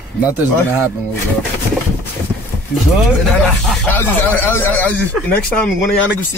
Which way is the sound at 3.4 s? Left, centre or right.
Centre.